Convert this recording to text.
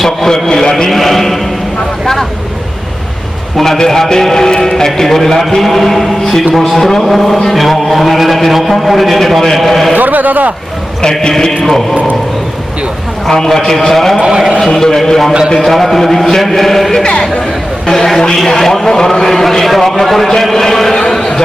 শক্ত একটি লাঠি, ওনাদের হাতে একটি করে লাঠি, শীতবস্ত্র এবং ওনারা যাতে রোপণ করে যেতে পারেন দাদা একটি বৃক্ষ, আম গাছের চারা, সুন্দর একটি আম গাছের চারা তুলে দিচ্ছেন। উনি অন্য ধরনের চিন্তা ভাবনা করেছেন।